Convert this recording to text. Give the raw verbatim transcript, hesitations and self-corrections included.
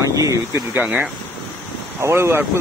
வாங்கி வித்துட்டு இருக்காங்க. அவ்வளவு அற்புதம்.